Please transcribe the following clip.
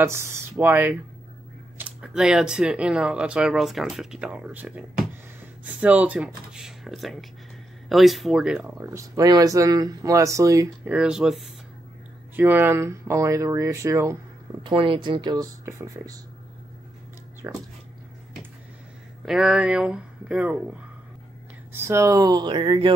That's why they had to, you know, that's why they're both gone $50, I think. Still too much, I think. At least $40. But anyways, then lastly, here's with Zyuan, Molly, the reissue. 2018 goes different face. So, there you go. So, there you go.